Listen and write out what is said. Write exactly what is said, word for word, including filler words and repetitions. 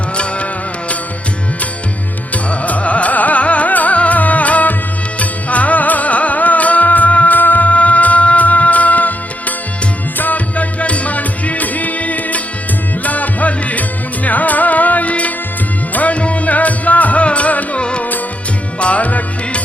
आ, आ, सात जन्मांची ही लाभली पुण्याई, म्हणून जाहलो पालखी.